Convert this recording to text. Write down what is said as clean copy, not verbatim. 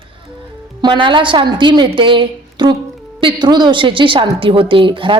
मनाला शांती मिळते, पितृदोषाची शांती होते. घरात.